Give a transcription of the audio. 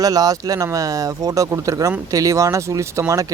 லாஸ்ட்டில் நம்ம ஃபோட்டோ கொடுத்துருக்குறோம். தெளிவான சுழி சுத்தமான.